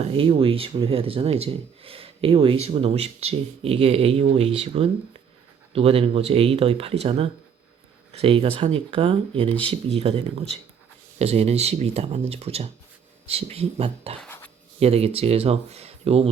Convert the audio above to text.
A5, A10을 해야 되잖아, 이제. A5, A10은 너무 쉽지. 이게 A5, A10은 누가 되는 거지? A 더하기 8이잖아. 그래서 A가 4니까 얘는 12가 되는 거지. 그래서 얘는 12다. 맞는지 보자. 12 맞다. 이해되겠지? 그래서 요